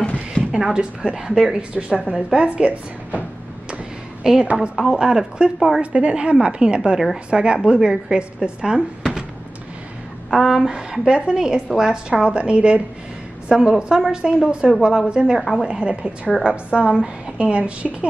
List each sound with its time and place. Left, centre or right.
0.5 s a woman's voice: centre
1.6 s a woman's voice: right
4.2 s a woman's voice: centre
5.8 s a woman's voice: right
10.3 s speech: centre
10.7 s a woman's voice: centre